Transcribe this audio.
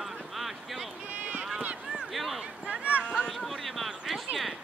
Máš tělo. Tělo. Výborně, Máro, ještě.